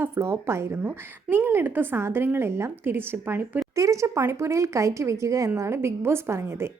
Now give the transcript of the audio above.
ഫ്ലോപ്പായിരുന്നു. നിങ്ങളെടുത്ത സാധനങ്ങളെല്ലാം തിരിച്ച് പണിപ്പുരയിൽ കയറ്റി വെക്കുക എന്നാണ് ബിഗ് ബോസ് പറഞ്ഞത്.